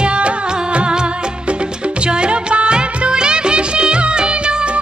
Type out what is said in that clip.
আয়। চলো পাল তুলে ভেসে ওই।